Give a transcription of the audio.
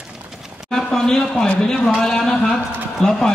ครับตอนนี้เราปล่อยไปเรียบร้อยแล้วนะครับ เราปล่อย